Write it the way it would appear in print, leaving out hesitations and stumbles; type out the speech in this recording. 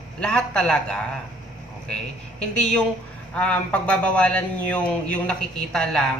Lahat talaga. Okay? Hindi yung pagbabawalan yung nakikita lang.